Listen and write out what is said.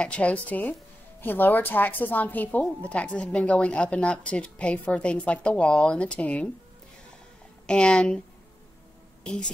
Chose to. He lowered taxes on people. The taxes had been going up and up to pay for things like the wall and the tomb. And he